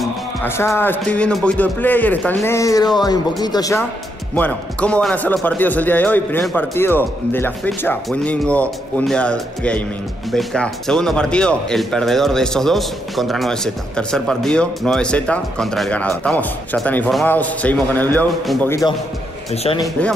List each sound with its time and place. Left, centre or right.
0.0 s speech: centre
19.5 s speech: centre
19.8 s speech: centre